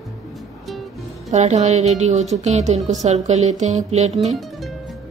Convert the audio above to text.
पराठे हमारे रेडी हो चुके हैं, तो इनको सर्व कर लेते हैं एक प्लेट में।